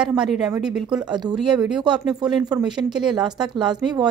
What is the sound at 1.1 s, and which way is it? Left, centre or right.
Speech, centre.